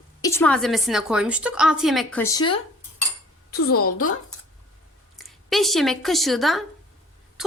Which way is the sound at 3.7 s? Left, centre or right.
Left.